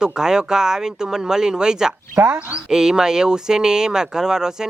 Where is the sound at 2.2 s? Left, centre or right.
Right.